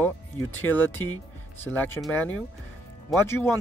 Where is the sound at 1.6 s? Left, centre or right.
Centre.